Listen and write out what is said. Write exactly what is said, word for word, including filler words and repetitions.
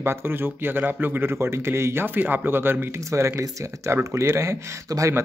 बात करूँ, जो कि अगर आप लोग वीडियो रिकॉर्डिंग के लिए या फिर आप लोग अगर मीटिंग्स वगैरह के लिए इस टैबलेट को ले रहे हैं तो भाई मत।